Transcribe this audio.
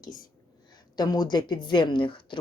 Тому для підземних.